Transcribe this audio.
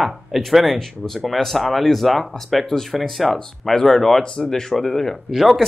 É diferente, você começa a analisar aspectos diferenciados, mas o AirDots deixou a desejar. Já o